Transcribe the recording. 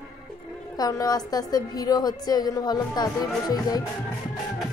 কারণ আস্তে আস্তে ভিড়ও হচ্ছে, ওই জন্য ভাবলাম তাড়াতাড়ি বসেই যাই।